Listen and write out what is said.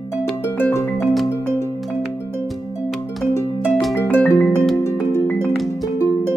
(no speech)